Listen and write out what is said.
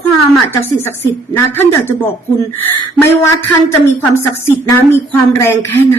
ความอะจากสิ่งศักดิ์สิทธิ์นะ ท่านอยากจะบอกคุณ ไม่ว่าท่านจะมีความศักดิ์สิทธิ์นะ มีความแรงแค่ไหน